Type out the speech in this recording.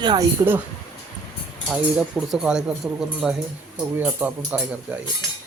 आईकडं. आईला पुढचा कार्यक्रम चालू करणार आहे. बघूया आता आपण काय करते आई आता.